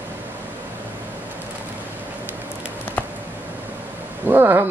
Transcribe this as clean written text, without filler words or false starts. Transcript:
Well, I